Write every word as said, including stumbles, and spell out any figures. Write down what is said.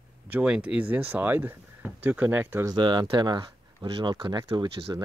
Joint is inside. Two connectors, the antenna original connector, which is an